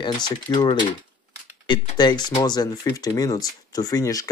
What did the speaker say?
and securely. It takes more than 50 minutes to finish.